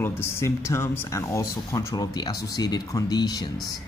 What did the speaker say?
Of the symptoms and also control of the associated conditions.